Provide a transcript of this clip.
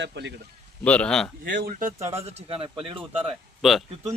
आहे पलीकडे. बरं, हां. हे उलट चढाचं ठिकाण आहे, पलीकडे उतार आहे. तिथून.